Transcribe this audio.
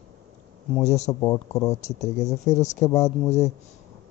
मुझे सपोर्ट करो अच्छी तरीके से। फिर उसके बाद मुझे।